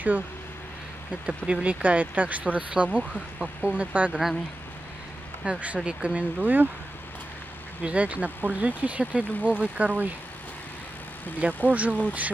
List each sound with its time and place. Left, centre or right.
1.2 s speech: centre
4.1 s speech: centre
5.4 s speech: right
6.4 s speech: right
7.8 s speech: right
11.4 s speech: right